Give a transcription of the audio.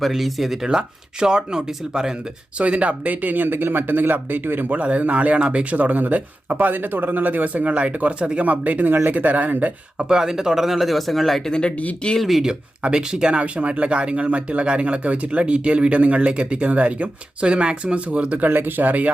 Release ചെയ്തിട്ടുള്ള short നോട്ടീസിൽ പറയുന്നത്. സോ ഇതിന്റെ അപ്ഡേറ്റ് ഇനി എന്തെങ്കിലും മറ്റെന്തെങ്കിലും അപ്ഡേറ്റ് വരുമ്പോൾ, അതായത് നാളെയാണ് അപേക്ഷ തുടങ്ങുന്നത്. അപ്പോൾ അതിന്റെ തുടർന്നുള്ള ദിവസങ്ങളിലായിട്ട് കുറച്ചധികം അപ്ഡേറ്റ് നിങ്ങളിലേക്ക് തരാനുണ്ട്. അപ്പോൾ അതിന്റെ തുടർന്നുള്ള ദിവസങ്ങളിലായിട്ട് ഇതിന്റെ ഡീറ്റെയിൽ വീഡിയോ, അപേക്ഷിക്കാൻ ആവശ്യമായിട്ടുള്ള കാര്യങ്ങൾ, മറ്റുള്ള കാര്യങ്ങളൊക്കെ വെച്ചിട്ടുള്ള ഡീറ്റെയിൽ വീഡിയോ നിങ്ങളിലേക്ക് എത്തിക്കുന്നതായിരിക്കും. സോ ഇത് മാക്സിമം സുഹൃത്തുക്കളിലേക്ക് ഷെയർ ചെയ്യുക.